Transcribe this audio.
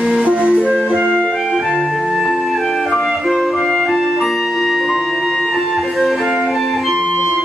(no speech)